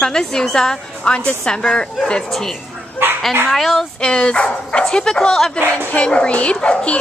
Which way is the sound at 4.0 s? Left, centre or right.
Centre.